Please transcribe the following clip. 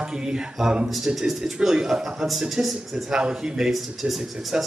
It's really on statistics. It's how he made statistics accessible.